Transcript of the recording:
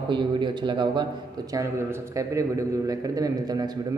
आपको ये वीडियो अच्छा लगा होगा तो चैनल को जरूर सब्सक्राइब करें, वीडियो को जरूर लाइक कर दें। मैं मिलता हूँ नेक्स्ट वीडियो में।